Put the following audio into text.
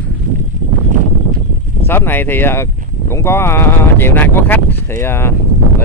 Shop này thì cũng có chiều nay có khách thì.